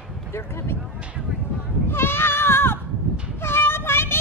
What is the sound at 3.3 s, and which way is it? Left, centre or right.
Child singing, left.